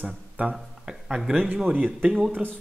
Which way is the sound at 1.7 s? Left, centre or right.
Right.